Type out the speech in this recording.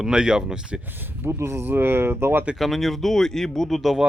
Наявності. Буду давати канонірду і буду давати.